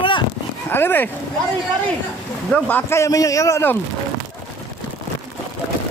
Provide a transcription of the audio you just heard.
Wala. Ano be? Pari, pari. Dong, pakay amin yung iro dong.